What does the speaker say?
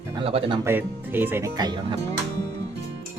จากนั้นเราก็จะนำไปเทใส่ในไก่แล้วนะครับ